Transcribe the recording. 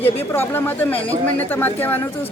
જે બી પ્રોબ્લેમ હતો મેનેજમેન્ટને તમારે કહેવાનું હતું.